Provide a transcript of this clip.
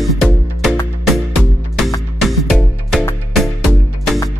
(no speech)